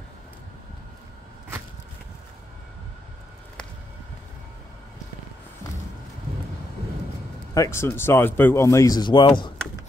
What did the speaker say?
Excellent size boot on these as well.